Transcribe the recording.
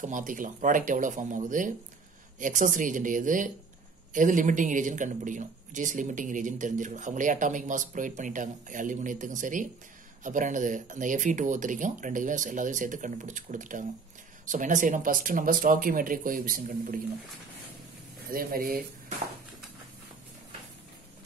மாற்றிக்கலாம். ப்ராடக்ட் எவ்வளோ ஃபார்ம் ஆகுது, எக்ஸஸ் ரீஜன் எது, எது லிமிட்டிங் ரீஜன் கண்டுபிடிக்கணும். Which is limiting region தெரிஞ்சிருக்கணும். அவங்களே atomic mass provide பண்ணிட்டாங்க அலுமினியத்துக்கும் சரி, அப்புறம் என்னது அந்த Fe2O3க்கும் ரெண்டுக்குமே எல்லாத்தையும் சேர்த்து கண்டுபிடிச்சி கொடுத்துட்டாங்க. ஸோ நம்ம என்ன செய்யணும்? ஃபஸ்ட்டு நம்ம ஸ்டாக்கியோமெட்ரிக் கோஎஃபிஷியன்ட் கண்டுபிடிக்கணும். அதே மாதிரி.